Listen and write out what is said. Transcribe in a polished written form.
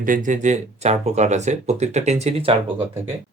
টেন্সের যে চার প্রকার আছে, প্রত্যেকটা টেন্সেরই চার প্রকার থাকে।